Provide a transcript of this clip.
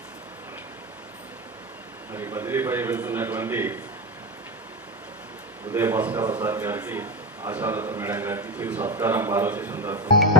మరి బదిలీపై వెళ్తున్నటువంటి ఉదయ భాస్కర్ సార్ గారికి, ఆశాలత మేడం గారికి చిరు సత్కారం బార్ అసోసియేషన్ తరఫున.